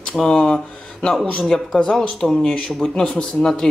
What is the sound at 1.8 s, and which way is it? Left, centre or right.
Speech, left.